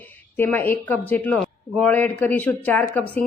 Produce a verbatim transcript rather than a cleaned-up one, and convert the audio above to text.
તેમાં એક કપ જેટલો ગોળ એડ કરીશું. ચાર કપ.